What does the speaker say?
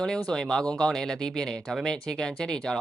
လင်းဦးဆိုရင်မာကုံကောင်းတယ်လက်သီးပြင်းတယ်ဒါပေမဲ့ခြေကန်ချက်တွေကြတော့။